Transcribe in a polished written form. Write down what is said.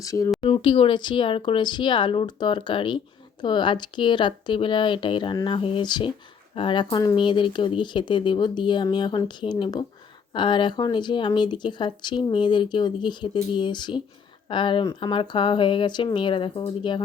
রুটি করেছি আর করেছি আলুর তরকারি। তো আজকে রাত্রিবেলা এটাই রান্না হয়েছে। আর এখন মেয়েদেরকে ওদিকে খেতে দেবো, দিয়ে আমি এখন খেয়ে নেব। আর এখন এই যে আমি এদিকে খাচ্ছি, মেয়েদেরকে ওদিকে খেতে দিয়েছি। আর আমার খাওয়া হয়ে গেছে। মেয়েরা দেখো ওদিকে এখন।